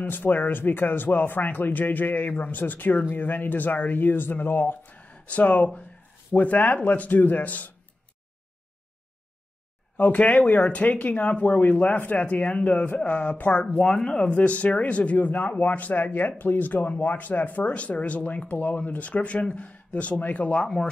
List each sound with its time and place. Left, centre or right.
0.0 s speech: left
9.9 s speech: left
13.7 s speech: centre
14.3 s speech: left
20.6 s speech: centre